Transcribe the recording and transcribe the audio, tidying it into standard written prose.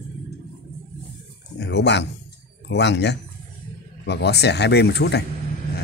Gấu bằng nhé. Và có xẻ hai bên một chút này.